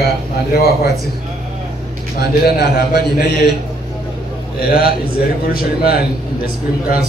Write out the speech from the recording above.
Mandela wakhwatsikha. Mandela naramba ninaye era is a revolutionary man in the Supreme Council.